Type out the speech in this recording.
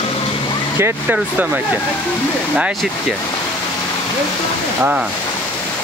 Ketdi Rustam aka. Ayshitga. Ha.